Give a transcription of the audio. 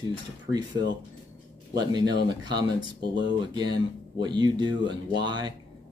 Choose to prefill. Let me know in the comments below again what you do and why.